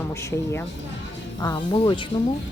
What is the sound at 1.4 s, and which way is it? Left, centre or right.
Speech, centre.